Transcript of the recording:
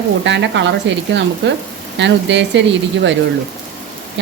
കൂട്ടാന്റെ colour ശരിക്കും നമുക്ക് ഞാൻ ഉദ്ദേശിച്ച രീതിക്ക് വരുള്ളൂ.